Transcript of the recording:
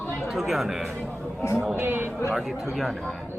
특이하네. 닭이 특이하네.